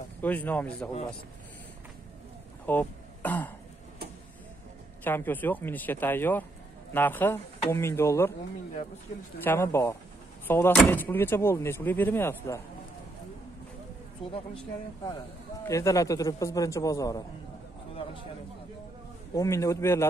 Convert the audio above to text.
O'z nomingizda xullas. Xo'p. Kam ko'z yo'q, minishga tayyor. Narxi 10 ming dollar. 10 ming deyapmiz, kelishtirib. Kami bor. Savdosi necha pulgacha bo'ldi? Necha pulga bermayapsizlar? Savdo qilishgani yo'q hali. Ertalabda turibmiz, birinchi bozori. Savdo qilishgani yo'q hali. 10 mingdan o'tib beriladi.